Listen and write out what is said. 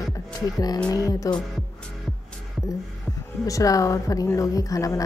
ठीक नहीं है तो बुशरा और फरहीन लोग ही खाना बना।